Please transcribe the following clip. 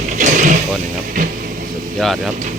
อ้นครับ สุดยอดครับ